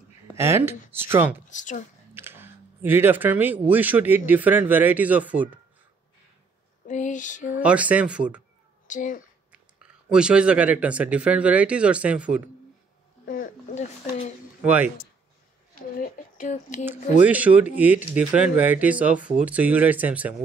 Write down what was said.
And strong. Strong. Read after me. We should eat different varieties of food. We should. Or same food. Same. Which was the correct answer? Different varieties or same food? Different. Why? To keep We should eat different varieties of food. So you write same same.